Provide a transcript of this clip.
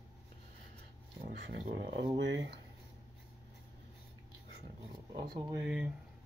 We're finna go the other way. We're finna go the other way.